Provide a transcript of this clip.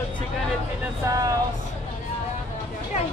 Chicken with peanut sauce.